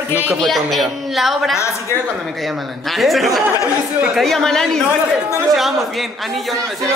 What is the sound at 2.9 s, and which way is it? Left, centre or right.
A man's voice, centre.